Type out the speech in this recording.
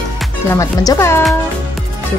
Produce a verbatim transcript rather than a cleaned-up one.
Selamat mencoba.